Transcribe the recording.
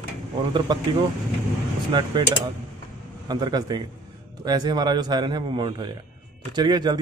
और उधर पत्ती को उस नट पे अंदर कस देंगे। तो ऐसे हमारा जो सायरन है वो माउंट हो जाएगा। तो चलिए जल्दी।